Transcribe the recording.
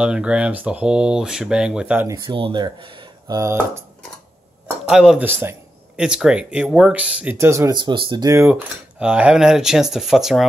11 grams, the whole shebang without any fuel in there. I love this thing. It's great. It works. It does what it's supposed to do. I haven't had a chance to futz around.